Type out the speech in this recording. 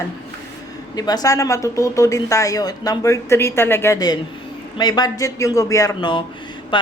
'Di ba? Sana matututo din tayo. At number 3 talaga din. May budget yung gobyerno.